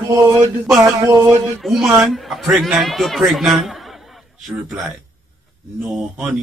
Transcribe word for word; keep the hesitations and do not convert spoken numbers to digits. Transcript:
Word, bad word, woman, a pregnant, you're pregnant. She replied, no, honey.